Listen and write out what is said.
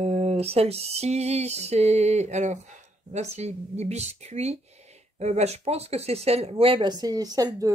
Celle-ci, c'est... Alors, là, c'est les biscuits. Bah, je pense que c'est celle... Ouais, bah, c'est celle de...